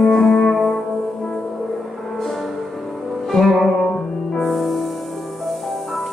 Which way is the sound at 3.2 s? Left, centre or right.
Centre.